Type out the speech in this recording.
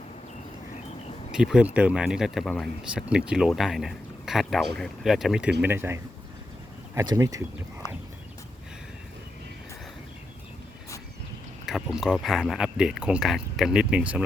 ที่เพิ่มเติมมานี่ก็จะประมาณสัก1 กิโลได้นะ คาดเดาเลยหรืออาจจะไม่ถึงไม่แน่ใจ อาจจะไม่ถึงหรือเปล่าครับ ครับผมก็พามาอัปเดตโครงการกันนิดหนึ่งสำหรับ